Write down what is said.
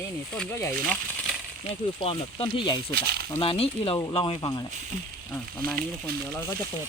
นี่ต้นก็ใหญ่อยู่เนาะ นี่คือฟอร์มแบบต้นที่ใหญ่สุดอะประมาณนี้ที่เราเล่าให้ฟังกันแหละ ประมาณนี้ทุกคนเดี๋ยวเราก็จะเปิด